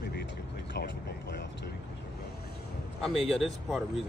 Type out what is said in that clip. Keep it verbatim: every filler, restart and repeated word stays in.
Maybe into the college football playoff too. I mean, yeah, this is part of the reason.